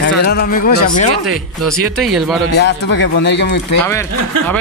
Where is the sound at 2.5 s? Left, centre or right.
Left.